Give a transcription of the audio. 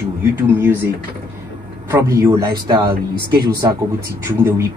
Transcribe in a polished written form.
You do music, probably your lifestyle, your schedule sakho ukuthi during the week.